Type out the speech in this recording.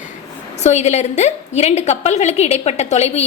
So இதிலிருந்து இரண்டு கப்பல்களுக்கு இடைப்பட்ட தொலைவு.